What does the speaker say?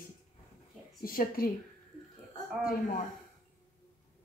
Еще три. Three more.